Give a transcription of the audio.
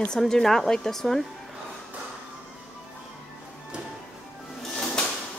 And some do not, like this one.